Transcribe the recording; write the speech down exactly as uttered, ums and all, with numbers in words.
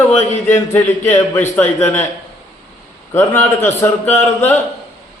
ಇದೆ ಅಂತ ಹೇಳಲಿಕ್ಕೆ ಬಯಸ್ತಾ ಇದ್ದೇನೆ. ಕರ್ನಾಟಕ ಸರ್ಕಾರದ.